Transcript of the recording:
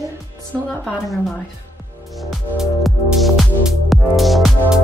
It's not that bad in real life.